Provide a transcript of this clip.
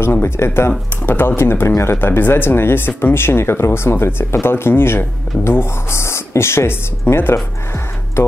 Быть. Это потолки, например, это обязательно. Если в помещении, которое вы смотрите, потолки ниже 2,6 метров, то